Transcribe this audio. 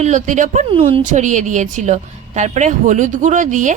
লতির ওপর নুন ছড়িয়ে দিয়েছিল। তারপরে হলুদ গুঁড়ো দিয়ে।